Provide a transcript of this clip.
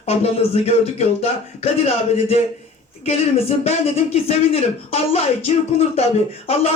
Ablamızı gördük yolda. Kadir abi dedi, gelir misin? Ben dedim ki sevinirim. Allah için okunur tabi. Allah.